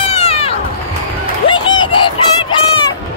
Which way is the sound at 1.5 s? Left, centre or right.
Centre.